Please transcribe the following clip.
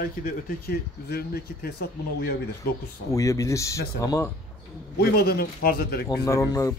Belki de öteki üzerindeki tesisat buna uyabilir. 9 saat. Uyabilir Mesela. Ama uymadığını farz ederek onlar.